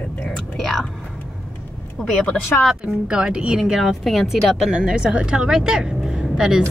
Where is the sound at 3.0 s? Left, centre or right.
Centre.